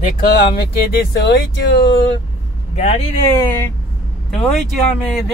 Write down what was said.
ଦେଖ, ଆମେ କେତେ ଶୋଇଛୁ ଗାଡ଼ିରେ, ଶୋଇଛୁ ଆମେ।